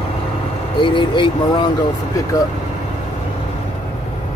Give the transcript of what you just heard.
888 Morongo for pickup.